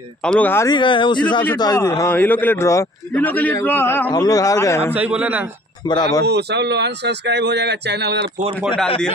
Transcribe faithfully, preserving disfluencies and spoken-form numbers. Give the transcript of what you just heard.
हम लोग हार ही गए हैं उस हिसाब से तो आज भी। हाँ, ये लोग के लिए ड्रॉ, ये लोग के लिए ड्रॉ है, हम लोग हार गए हैं। सही बोले ना, बराबर। सब लोग अनसब्सक्राइब हो जाएगा चैनल अगर फोर फोर डाल दिए।